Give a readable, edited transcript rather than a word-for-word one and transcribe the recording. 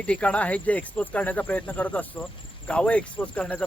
ठिकाणं आहेत जे एक्सपोज करण्याचा प्रयत्न करत असतो, गावं एक्सपोज करण्याचा.